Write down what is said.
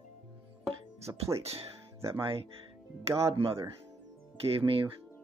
is a plate that my godmother gave me.